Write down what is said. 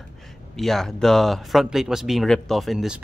Yeah, the front plate was being ripped off in this.